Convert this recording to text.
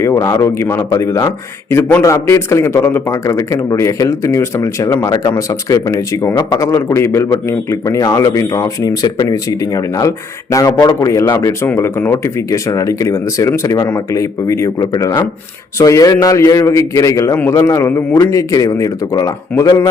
ஒரு ஆரோக்கியமான பதிவு தான். இது போன்ற அப்டேட்ஸ்கள் நீங்கள் தொடர்ந்து பார்க்குறதுக்கு நம்மளுடைய ஹெல்த் நியூஸ் தமிழ் சேனலை மறக்காமல் சப்ஸ்கிரைப் பண்ணி வச்சுக்கோங்க. பக்கத்தில் இருக்கக்கூடிய பெல் பட்டனையும் கிளிக் பண்ணி ஆல் அப்படின்ற ஆப்ஷனையும் செட் பண்ணி வச்சுக்கிட்டீங்க அப்படின்னா நாங்கள் போடக்கூடிய எல்லா அப்டேட்ஸும் உங்களுக்கு நோட்டிஃபிகேஷன் அடிக்கடி வந்து சேரும். சரி வாங்க மக்களே, இப்போ வீடியோக்குள்ளே போயிடலாம். ஸோ 7 நாள் 7 வகை கீரைகளில் முதல் நாள் வந்து முருங்கைக்கீரை வந்து எடுத்துக்கொள்ளலாம். முதல் நாள்.